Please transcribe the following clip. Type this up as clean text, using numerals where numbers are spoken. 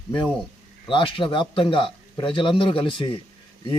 మేము రాష్ట్ర వ్యాప్తంగా ప్రజలందరూ కలిసి ఈ